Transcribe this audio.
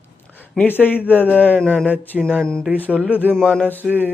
நீ செய்ததை நினச்சி நன்றி சொல்லுது மனசு.